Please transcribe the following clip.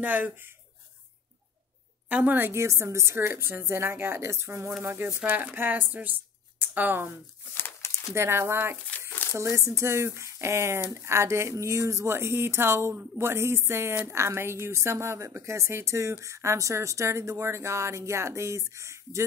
Know, I'm going to give some descriptions, and I got this from one of my good pastors that I like to listen to, and I didn't use what he said. I may use some of it because he too, I'm sure, studied the Word of God and got these.